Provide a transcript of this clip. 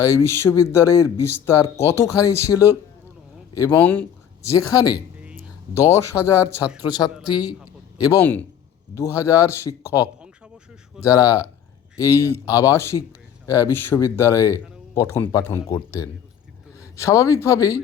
এই বিশ্ববিদ্যালয়ের বিস্তার কতখানি ছিল এবং যেখানে 10,000 ছাত্রছাত্রী এবং 2,000 শিক্ষক যারা এই আবাসিক বিশ্ববিদ্যালয়ে পঠন পাঠন করতেন। স্বাভাবিকভাবেই।